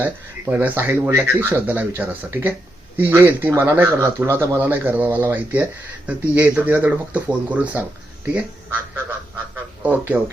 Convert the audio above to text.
पण साहिल बोलला की श्रद्धाला विचार असं, ठीक आहे. ती येईल, ती मना नाही करणार तुला, तर मना नाही करणार, मला माहिती आहे. तर ती येईल, तर तिला तेवढं फक्त फोन करून सांग, ठीक आहे. आत्ताच आत्ताच. Okay.